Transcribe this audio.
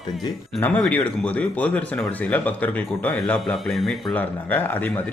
நம்ம வீடியோ எடுக்கும்போது பொது தரிசன வரிசையில் பக்தர்கள் கூட்டம் எல்லா பிளாக்லையுமே ஃபுல்லாக இருந்தாங்க. அதே மாதிரி.